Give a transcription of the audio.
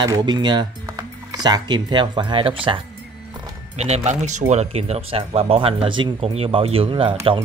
Hai bộ pin sạc kèm theo và hai đốc sạc. Bên em bán Mixue là kèm theo đốc sạc và bảo hành là zin cũng như bảo dưỡng là trọn.